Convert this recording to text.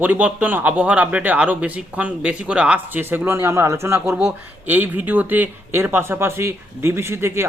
পরিবর্তন আবহাওয়ার আপডেটে আরও বেশি করে আসছে, সেগুলো নিয়ে আমরা আলোচনা করব এই ভিডিওতে। এর পাশাপাশি ডিবিসি থেকে।